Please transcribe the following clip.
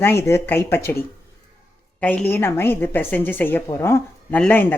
தான் இது கைப்பச்சடி. கையிலேயே நம்ம இது பிசைஞ்சு செய்ய போகிறோம். நல்லா இந்த